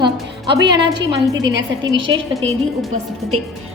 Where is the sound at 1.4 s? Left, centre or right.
Right.